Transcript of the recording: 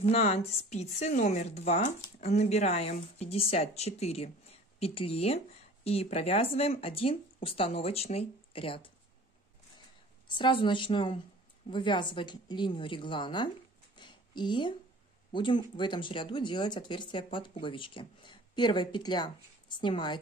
На спицы номер 2 набираем 54 петли и провязываем один установочный ряд. Сразу начнем вывязывать линию реглана и будем в этом же ряду делать отверстие под пуговички. Первая петля снимается.